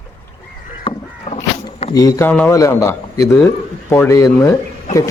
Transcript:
ഈ കാണുന്ന വല കണ്ട, ഇത് പുഴയെന്ന് കെട്ടി.